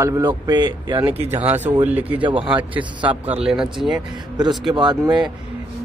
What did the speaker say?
Block पे यानी कि जहाँ से ऑयल लीकेज है वहाँ अच्छे से साफ़ कर लेना चाहिए। फिर उसके बाद में।